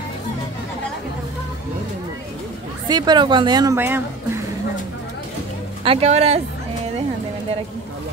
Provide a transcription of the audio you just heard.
Sí, pero cuando ya nos vayamos. ¿A qué horas dejan de vender aquí?